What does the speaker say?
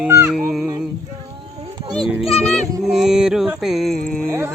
മിഴിനീരു പെയ്ത.